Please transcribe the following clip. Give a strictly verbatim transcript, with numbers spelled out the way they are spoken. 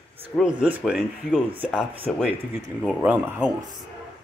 Squirrel's this way and she goes the opposite way, thinking it's gonna go around the house.